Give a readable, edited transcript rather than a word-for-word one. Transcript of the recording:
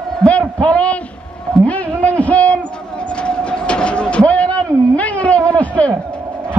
Bir palos 100 ming so'm. Bu yana 1000 rubl usti.